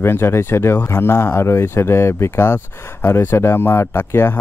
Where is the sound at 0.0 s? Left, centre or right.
Left.